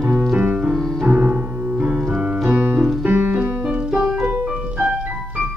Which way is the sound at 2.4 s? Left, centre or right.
Right.